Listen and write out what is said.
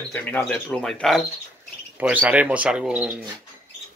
Terminado de pluma y tal, pues haremos algún.